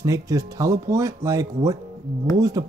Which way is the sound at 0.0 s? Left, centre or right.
Centre.